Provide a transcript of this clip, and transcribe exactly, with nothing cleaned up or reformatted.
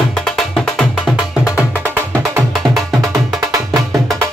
(no speech)